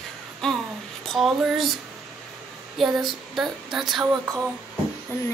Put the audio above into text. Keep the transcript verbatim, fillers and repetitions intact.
Um, parlors. Yeah, that's that. That's how I call them.